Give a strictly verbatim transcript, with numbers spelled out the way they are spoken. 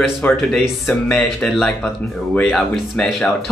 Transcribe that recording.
For today, smash that like button. Away I will smash out.